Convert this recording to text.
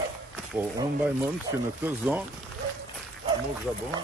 Po unë mbaj mend që në këtë zonë, mos gaboj.